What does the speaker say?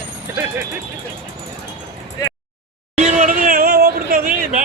ನೀರು ಹೊಡೆದ್ರೆ ಎಲ್ಲ ಹೋಗ್ಬಿಡ್ತಾವ್ರಿ.